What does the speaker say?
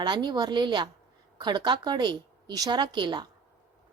झाडांनी भरलेल्या खडकाकडे इशारा केला.